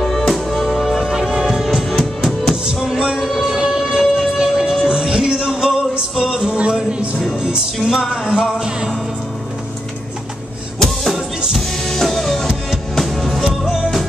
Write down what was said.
Somewhere I hear the voice for the words written to my heart. What was between your hand?